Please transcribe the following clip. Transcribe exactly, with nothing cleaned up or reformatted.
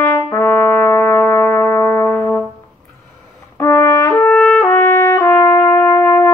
(no speech)